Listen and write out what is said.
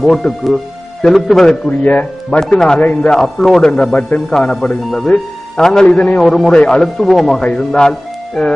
போட்டுக்கு செலுத்துவதற்குரிய பட்டனாக இந்த அப்லோட் என்ற பட்டன் காணப்படுகின்றது. நாங்கள் இதனை ஒரு முறை அழுத்துவோமாக இருந்தால்